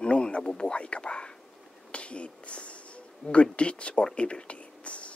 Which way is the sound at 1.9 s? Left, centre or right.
Left.